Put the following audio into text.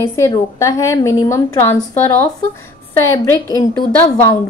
से रोकता है। Minimum transfer of fabric into the wound.